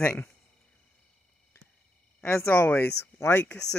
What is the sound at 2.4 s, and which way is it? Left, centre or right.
Speech, left.